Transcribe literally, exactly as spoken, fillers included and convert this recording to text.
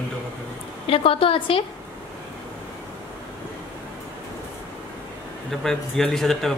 এটা কত আছে? এটা প্রায় বিয়াল্লিশ হাজার টাকা।